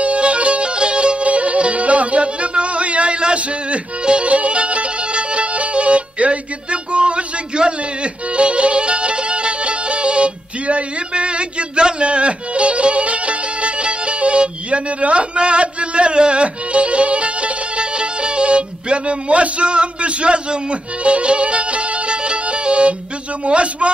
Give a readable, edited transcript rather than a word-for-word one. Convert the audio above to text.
Rahmetlinin yaylası, ey gitti kuzu gölü, diyeyim iki tane yeni rahmetlilere. Benim olsun bir sözüm, bizim Osman.